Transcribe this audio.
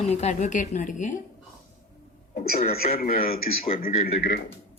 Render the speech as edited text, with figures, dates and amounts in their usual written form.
నీకు అడ్వకేట్ని అడిగి. ఒకసారి ఎఫ్ఐఆర్ తీసుకో అడ్వకేట్ దగ్గర.